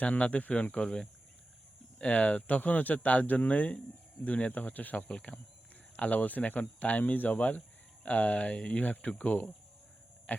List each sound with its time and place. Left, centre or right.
0.0 s speech: left
2.0 s speech: left
8.8 s speech: left
10.3 s a sound: left